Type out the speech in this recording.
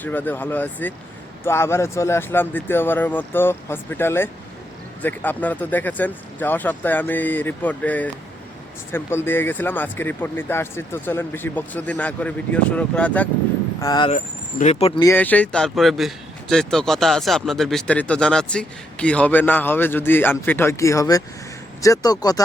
আশীর্বাদে ভালো আছি। তো আবারও চলে আসলাম দ্বিতীয়বারের মতো হসপিটালে। যে আপনারা তো দেখেছেন, যাওয়া সপ্তাহে আমি রিপোর্ট স্যাম্পল দিয়ে গেছিলাম, আজকে রিপোর্ট নিতে আসছি। তো চলেন বেশি বকচোদি না করে ভিডিও শুরু করা যাক। আর রিপোর্ট নিয়ে এসেই তারপরে যে তো কথা আছে আপনাদের বিস্তারিত জানাচ্ছি, কি হবে না হবে, যদি আনফিট হয় কি হবে, যে তো কথা।